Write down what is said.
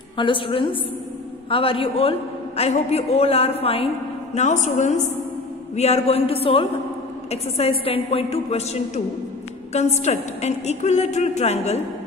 Hello students, how are you all? I hope you all are fine. Now students, we are going to solve exercise 10.2 question 2. Construct an equilateral triangle.